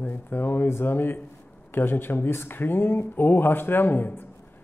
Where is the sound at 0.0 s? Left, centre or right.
Left.